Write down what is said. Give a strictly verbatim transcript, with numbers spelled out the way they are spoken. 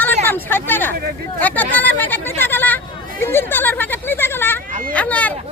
তেলের দাম ষাট টাকা। একটা তেলের প্যাকেট নিতে গেলে, ইঞ্জিন তেলের প্যাকেট নিতে গেলে আপনার।